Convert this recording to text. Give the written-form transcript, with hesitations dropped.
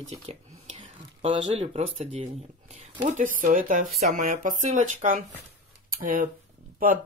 Положили просто деньги. Вот и все. Это вся моя посылочка. Под